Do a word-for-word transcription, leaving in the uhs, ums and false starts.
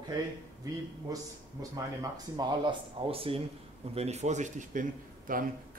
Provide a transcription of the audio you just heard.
Okay, wie muss, muss meine Maximallast aussehen? Und wenn ich vorsichtig bin, dann